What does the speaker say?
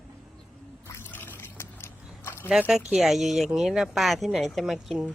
แล้วก็เขี่ยอยู่อย่างนี้แล้วปลาที่ไหนจะมากิน